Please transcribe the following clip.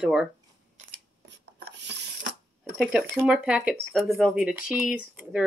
Door. I picked up 2 more packets of the Velveeta cheese.